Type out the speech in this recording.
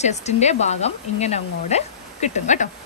ചെസ്റ്റിന്റെ ഭാഗം ഇങ്ങനെ അങ്ങോട്ട് കിട്ടും കേട്ടോ.